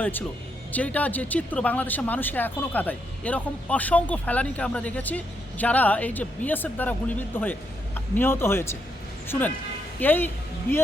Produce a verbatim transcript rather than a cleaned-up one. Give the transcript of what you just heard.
হয়েছিল, যেটা যে চিত্র বাংলাদেশের মানুষকে এখনও কাঁদায়। এরকম অসংখ্য ফেলানিকে আমরা দেখেছি যারা এই যে বিএসএফ দ্বারা গুলিবিদ্ধ হয়ে নিহত হয়েছে। শুনেন, এই।